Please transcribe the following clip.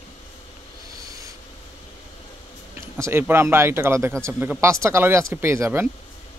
আচ্ছা, এরপর আমরা আরেকটা কালার দেখাচ্ছি আপনাকে। পাঁচটা কালারই আজকে পেয়ে যাবেন।